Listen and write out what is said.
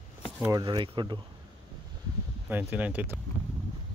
World record oh. 1993.